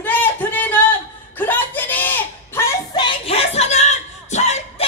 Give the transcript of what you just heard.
보내드리는 그런 일이 발생해서는 절대.